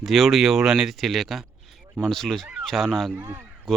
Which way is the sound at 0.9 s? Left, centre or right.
Centre.